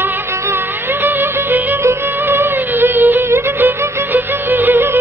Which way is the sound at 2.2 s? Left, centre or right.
Right.